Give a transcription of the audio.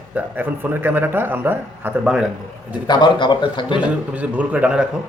তা এখন ফোনের ক্যামেরাটা আমরা হাতের বামে রাখবো। যদি কাভারটা থাকবে। তুমি যদি ভুল করে ডানে রাখো।